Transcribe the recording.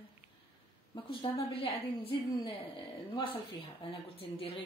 ما كنتش ظانه باللي غادي نزيد نواصل فيها. أنا قلت ندير غير.